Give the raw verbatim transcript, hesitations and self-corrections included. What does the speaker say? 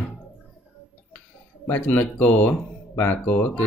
បាទចំណុចគបាទគគឺ។